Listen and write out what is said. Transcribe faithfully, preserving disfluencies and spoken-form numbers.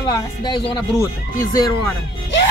Lá, S dez zona bruta, piseirona.